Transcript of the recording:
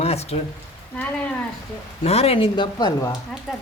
Master. Narayana master. Narayana ನಿಮ್ದು ಅಪ್ಪ ಅಲ್ವಾ?